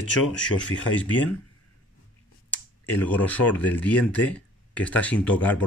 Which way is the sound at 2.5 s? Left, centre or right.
Centre.